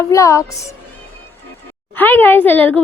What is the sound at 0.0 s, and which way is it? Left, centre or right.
Speech, centre.